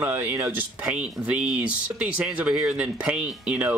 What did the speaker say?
to, you know, just paint these, put these hands over here and then paint, you know,